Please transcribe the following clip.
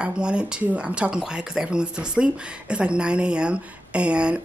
I'm talking quiet because everyone's still asleep. It's like 9 a.m. and